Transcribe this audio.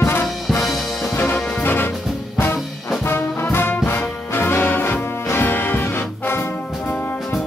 (no speech)